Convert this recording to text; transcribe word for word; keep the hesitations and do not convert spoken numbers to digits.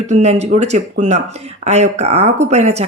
ఉందని కూడా చెప్పుకుందాం. ఆ యొక్క ఆకు పైన.